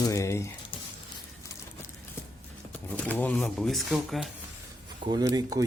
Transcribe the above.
Лунна блискавка в кольорі.